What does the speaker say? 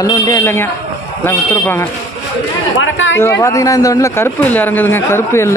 தள்ளு வண்டியே இல்லைங்க, எல்லாம் விற்றுருப்பாங்க. இதில் பார்த்தீங்கன்னா இந்த வண்டியில் கருப்பு எள்ளு இறங்குதுங்க. கருப்பு எள்ளு.